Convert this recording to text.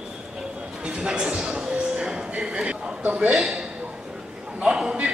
The way not only.